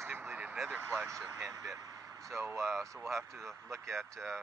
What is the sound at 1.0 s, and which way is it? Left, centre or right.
Speech, right.